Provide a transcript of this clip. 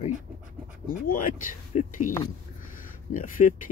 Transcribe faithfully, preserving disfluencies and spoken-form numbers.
What? fifteen. Yeah, fifteen.